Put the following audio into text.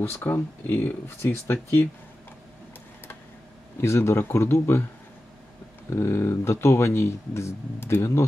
Скан, і в цій статті Ізидора Кордуби, датованій десь